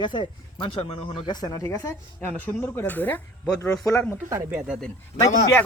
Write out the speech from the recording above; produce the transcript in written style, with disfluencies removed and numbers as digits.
আছে, মান সম্মান হনো গেছে না, ঠিক আছে? এখন সুন্দর করে ধরে ভদ্র ফুলার মতো তারে বিয়া দিয়ে দেন ভাই, তুমি বিয়া।